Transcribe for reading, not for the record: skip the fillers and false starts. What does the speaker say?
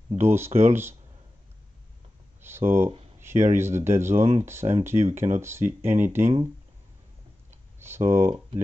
Those skulls. So here is the dead zone, it's empty, we cannot see anything. So